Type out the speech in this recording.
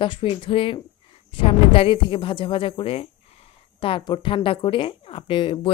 10 minute ধরে সামনে দাঁড়িয়ে থেকে ভাজা ভাজা করে তারপর ঠান্ডা করে আপনি।